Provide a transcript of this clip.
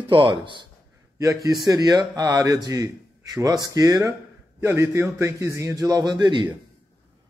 E aqui seria a área de churrasqueira e ali tem um tanquezinho de lavanderia.